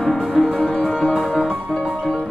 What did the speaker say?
(no speech)